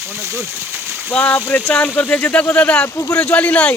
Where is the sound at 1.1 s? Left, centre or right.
Left.